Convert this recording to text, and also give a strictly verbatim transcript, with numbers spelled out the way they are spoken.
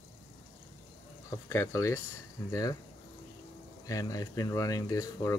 of catalyst in there, and I've been running this for